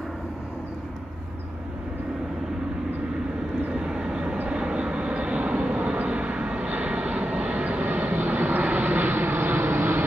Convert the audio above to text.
(no speech)